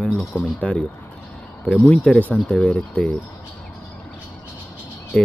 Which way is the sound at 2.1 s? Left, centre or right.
Centre.